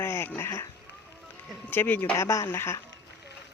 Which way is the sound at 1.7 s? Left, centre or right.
Left.